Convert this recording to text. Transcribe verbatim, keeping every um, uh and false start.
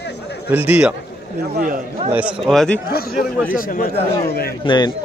بلديه. بلديه. الله يسخر. وهذه؟ اثنين.